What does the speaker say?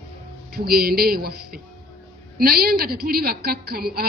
Tugende ewaffe, naye nga tetuli bakkakkamu.